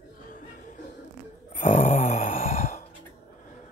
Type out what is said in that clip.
Oh.